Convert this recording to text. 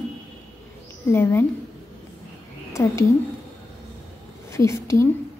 11, 13, 15.